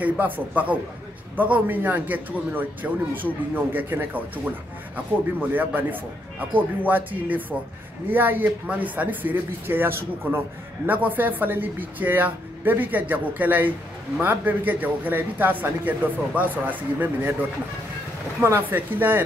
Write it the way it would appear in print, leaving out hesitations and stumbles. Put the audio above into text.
I b'a fɔ bagaw min y'an kɛ cogo min na, cɛw ni musow bɛ ɲɔgɔn kɛ kɛnɛ kan o cogo la. A k'o bɛ maloya banni fɔ, a k'o bɛ waati in de fɔ. N'i y'a ye tuma min sanni feere bi caya sugu kɔnɔ, nakɔfɛn falenli bi caya, bɛɛ bi kɛ jagokɛla ye, maa bɛɛ bi kɛ jagokɛla ye, i bɛ taa sanni kɛ dɔ fɛ, o b'a sɔrɔ a sigi bɛ minɛn dɔ tɛna. O tuma na fɛ kiliyan yɛrɛ.